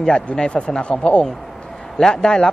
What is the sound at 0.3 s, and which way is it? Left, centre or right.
Speech, left.